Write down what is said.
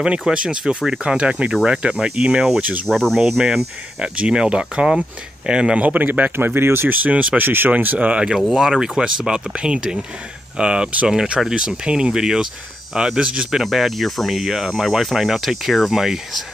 Have any questions, feel free to contact me direct at my email, which is rubbermoldman@gmail.com. And I'm hoping to get back to my videos here soon, especially showing, I get a lot of requests about the painting. So I'm going to try to do some painting videos. This has just been a bad year for me. My wife and I now take care of my